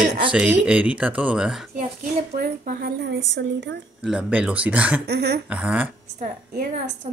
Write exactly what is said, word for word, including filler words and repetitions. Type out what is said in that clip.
Se edita todo, ¿verdad? Sí, aquí le puedes bajar la velocidad. La velocidad. Ajá. Ajá. Hasta, llega hasta.